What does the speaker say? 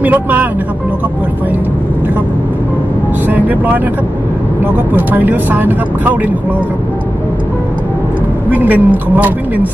มีรถมานะครับเราก็เปิดไฟนะครับ แซงเรียบร้อยนะครับ เราก็เปิดไฟเลี้ยวซ้ายนะครับเข้าเลนของเราครับ วิ่งเลนของเราวิ่งเลน